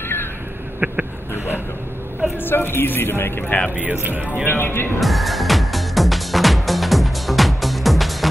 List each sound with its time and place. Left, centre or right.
2.3 s speech: left
4.0 s speech: right
4.5 s speech: left
5.0 s music: centre